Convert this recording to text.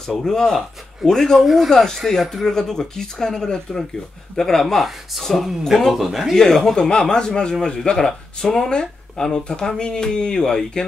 さ、俺は俺がオーダーしてやってくれるかどうか気遣いながらやってるわけよ。だからまあそんなことないよ。いやいや、本当、まあマジマジマジ。だからそのね、高みにはいけ。